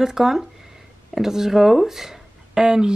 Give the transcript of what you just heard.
Dat kan. En dat is rood. En